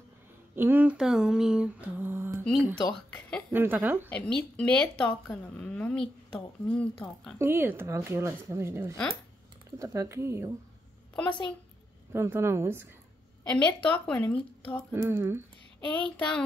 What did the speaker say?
Então me toca. Me toca. Não me toca, não? É me toca, não. Não me toca. Me toca. Ih, tá pior que eu, Larissa, pelo amor de Deus. Hã? Tu tá pior que eu. Como assim? Cantando a música. É me toca, não é me toca. Uhum. Então.